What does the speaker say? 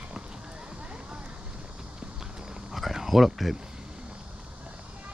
All right, hold up, Ted.